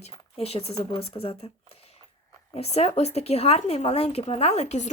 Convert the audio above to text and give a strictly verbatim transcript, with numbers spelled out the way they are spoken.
Я ще це забула сказати. І все, ось такий гарний маленький пенал, який.